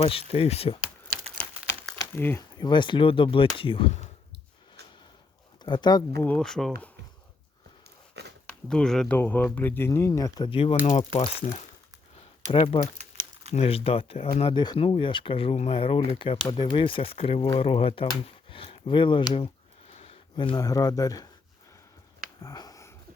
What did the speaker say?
Бачите, і все. І весь льод облетів. А так було, що дуже довго обледеніння, тоді воно опасне. Треба не ждати. А надихнув, я ж кажу, має ролик, я подивився, з Кривого Рога там виложив виноградар.